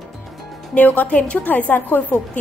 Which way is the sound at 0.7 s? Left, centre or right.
Left.